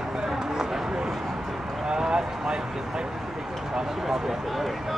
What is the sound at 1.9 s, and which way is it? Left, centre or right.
Speech, centre.